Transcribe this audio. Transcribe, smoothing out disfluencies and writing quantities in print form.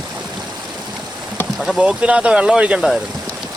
പക്ഷെ ബോക്സിനകത്ത് വെള്ളം ഒഴിക്കേണ്ടതായിരുന്നു.